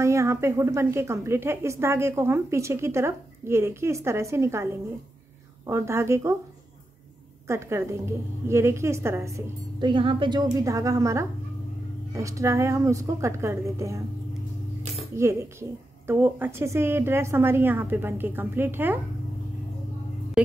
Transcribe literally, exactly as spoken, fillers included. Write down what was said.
यहाँ पे हुड बन के कंप्लीट है। इस धागे को हम पीछे की तरफ ये देखिए इस तरह से निकालेंगे और धागे को कट कर देंगे, ये देखिए इस तरह से। तो यहाँ पे जो भी धागा हमारा एक्स्ट्रा है हम उसको कट कर देते हैं। ये देखिए, तो वो अच्छे से ये ड्रेस हमारी यहाँ पे बन के कंप्लीट है।